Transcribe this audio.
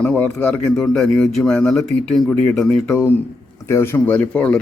വളർത്തുകാർക്ക് എന്തുകൊണ്ട് അനുയോജ്യമായ നല്ല തീറ്റയും കൂടി ഇടനീട്ടവും അത്യാവശ്യം വലിപ്പമുള്ള.